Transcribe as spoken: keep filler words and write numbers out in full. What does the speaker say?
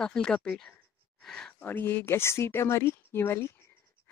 काफल का पेड़। और ये गेस्ट सीट है हमारी, ये वाली।